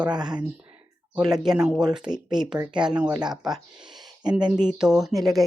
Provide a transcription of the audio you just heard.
Pinturahan o lagyan ng wallpaper, kaya lang wala pa. And then dito, nilagay